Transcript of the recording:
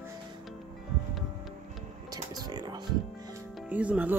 Turn this fan off. Using my little